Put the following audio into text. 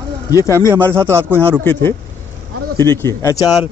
ये फैमिली हमारे साथ रात को यहाँ रुके थे। ये देखिए HR।